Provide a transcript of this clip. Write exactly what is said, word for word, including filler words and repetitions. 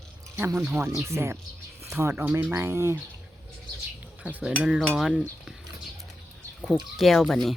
ยามร้อนๆยังแซ่บทอดออกใหม่ๆข้าวสวยร้อนๆคลุกแจ่วบัดนี้